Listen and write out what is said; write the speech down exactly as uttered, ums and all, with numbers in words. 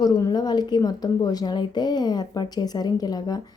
రూమ్లో వాళ్ళకి మొత్తం భోజనాలు అయితే ఏర్పాటు చేశారు. ఇంక ఇలాగా.